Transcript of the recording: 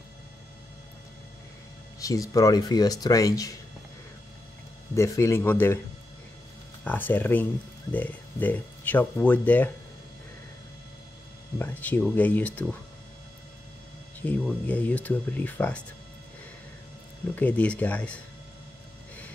She's probably feel strange, the feeling of the aserrín, the chalk wood there, but she will get used to. She will get used to it pretty fast. Look at these guys.